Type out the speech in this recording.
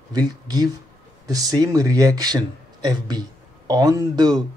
will give the same reaction FB on the